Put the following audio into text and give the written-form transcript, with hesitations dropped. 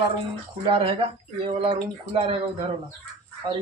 Room खुला रहेगा, ये वाला रूम खुला रहेगा उधर वाला। और।